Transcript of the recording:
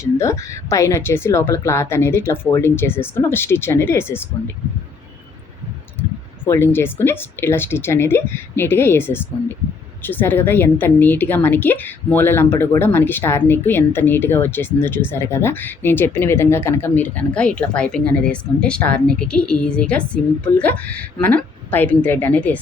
వచ్చిందో పైన వచ్చేసి లోపల క్లాత్ అనేది ఇట్లా ఫోల్డింగ్ చేసేసుకుని ఒక స్టిచ్ అనేది వేసేసుకోండి. ఫోల్డింగ్ చేసుకుని ఇలా స్టిచ్ అనేది నీట్గా వేసేసుకోండి. చూసారు కదా ఎంత నీట్గా మనకి మూలలంపడు కూడా మనకి స్టార్ నెక్ ఎంత నీట్గా వచ్చేసిందో చూసారు కదా. నేను చెప్పిన విధంగా కనుక మీరు కనుక ఇట్లా పైపింగ్ అనేది వేసుకుంటే స్టార్ నెక్కి ఈజీగా సింపుల్గా మనం పైపింగ్ థ్రెడ్ అనేది.